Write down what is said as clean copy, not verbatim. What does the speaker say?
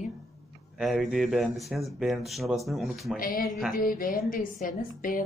Eğer videoyu beğendiyseniz beğeni tuşuna basmayı unutmayın. Eğer videoyu beğendiyseniz beğen.